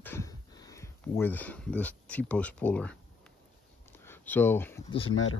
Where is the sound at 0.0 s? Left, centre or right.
Centre.